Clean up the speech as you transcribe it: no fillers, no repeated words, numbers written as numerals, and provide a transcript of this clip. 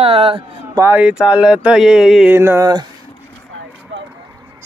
पायी चालत येईन.